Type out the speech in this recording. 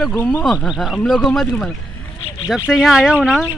घूमो, हम लोग को मत घुमाना। जब से यहाँ आया हूँ ना।